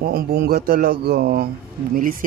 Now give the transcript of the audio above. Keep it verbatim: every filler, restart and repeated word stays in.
Oh, ang bongga talaga. Bumili.